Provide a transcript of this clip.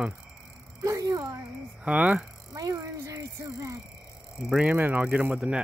My arms. Huh? My arms hurt so bad. Bring him in, I'll get him with the net.